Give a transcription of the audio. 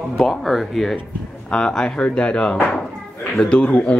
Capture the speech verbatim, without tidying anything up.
Bar here. Uh, I heard that um, the dude who owns